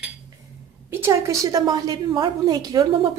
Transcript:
Bir çay kaşığı da mahlebim var. Bunu ekliyorum ama